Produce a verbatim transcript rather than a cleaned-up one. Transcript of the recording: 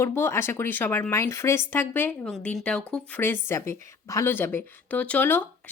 করব। আশা করি সবার মাইন্ড ফ্রেশ থাকবে এবং দিনটাও খুব ফ্রেশ যাবে, ভালো যাবে। তো চলো।